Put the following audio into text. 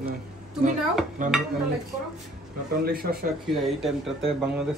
তুমি নাও, not only শসা ক্ষীরা, এই টাইমটাতে বাংলাদেশ।